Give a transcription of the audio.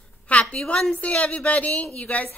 Happy Wednesday, everybody. You guys